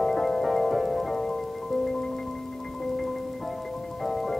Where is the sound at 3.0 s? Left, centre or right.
Centre.